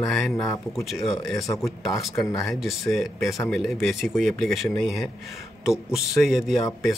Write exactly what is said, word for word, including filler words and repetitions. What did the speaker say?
है, ना आपको कुछ ऐसा कुछ टास्क करना है जिससे पैसा मिले, वैसी कोई एप्लीकेशन नहीं है। तो उससे यदि आप पैसा